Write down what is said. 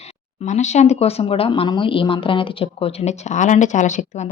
మనశ్శాంతి కోసం కూడా మనము ఈ మంత్రాన్ని అయితే చెప్పుకోవచ్చండి. చాలా అంటే చాలా శక్తివంతం.